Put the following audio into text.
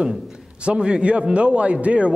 Some of you, you have no idea.